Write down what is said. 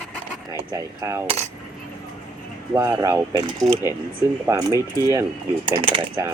หายใจเข้า ว่าเราเป็นผู้เห็นซึ่งความไม่เที่ยงอยู่เป็นประจ